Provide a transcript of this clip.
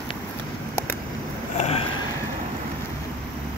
(no speech)